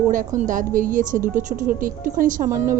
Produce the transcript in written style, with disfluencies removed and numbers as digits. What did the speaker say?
ওর এখন দাঁত বেরিয়েছে দুটো ছোটো ছোটো, একটুখানি সামান্য।